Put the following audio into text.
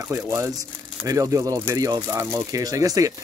It was. Maybe I'll do a little video of on location. I guess they get